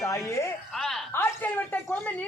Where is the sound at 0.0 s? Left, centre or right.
Left.